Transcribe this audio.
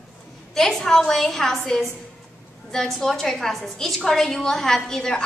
This hallway houses the exploratory classes. Each quarter you will have either